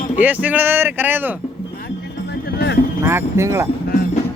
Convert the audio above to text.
ಎಷ್ಟು ತಿಂಗಳದ ರೀ ಕರೆ ಅದು? 4 ತಿಂಗಳ.